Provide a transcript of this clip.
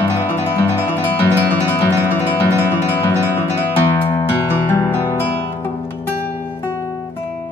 (no speech)